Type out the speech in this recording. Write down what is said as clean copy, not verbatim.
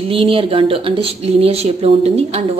లీనియర్గా అంటే లీనియర్ షేప్లో ఉంటుంది. అండ్.